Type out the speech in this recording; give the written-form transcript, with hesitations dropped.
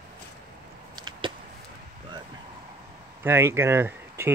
But I ain't gonna